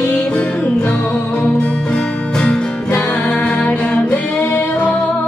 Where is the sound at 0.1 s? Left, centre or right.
Centre.